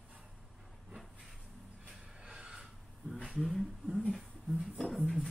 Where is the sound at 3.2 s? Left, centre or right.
Centre.